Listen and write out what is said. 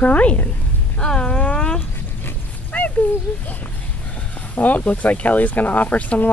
Crying. Aww. Hi, baby. Oh, looks like Kelly's going to offer some